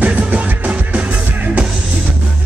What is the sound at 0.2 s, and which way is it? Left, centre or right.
Music, right.